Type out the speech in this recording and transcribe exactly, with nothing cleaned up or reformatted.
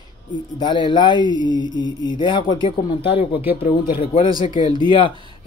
Dale like y, y, y deja cualquier comentario, cualquier pregunta. Recuérdense que el día